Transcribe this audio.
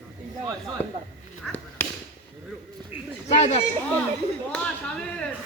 4।